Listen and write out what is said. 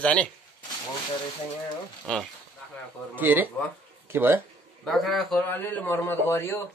जाने? के अरे? के भयो? बाख्रा खोर अलिअलि मर्मत गरियो।